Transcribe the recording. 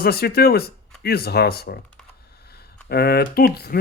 Засвітилась і згасла. Тут